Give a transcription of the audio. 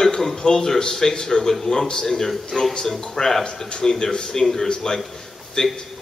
Composers face her with lumps in their throats and crabs between their fingers like thick